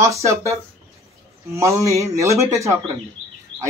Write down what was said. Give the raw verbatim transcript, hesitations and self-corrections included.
Last chapter మనల్ని నిలబెట్టే chapter అండి.